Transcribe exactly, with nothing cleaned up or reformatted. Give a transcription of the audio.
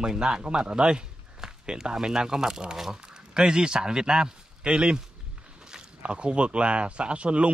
Mình đang có mặt ở đây. Hiện tại mình đang có mặt ở cây di sản Việt Nam, cây lim, ở khu vực là xã Xuân Lung.